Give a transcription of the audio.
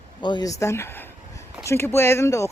O yüzden. Çünkü bu evim de o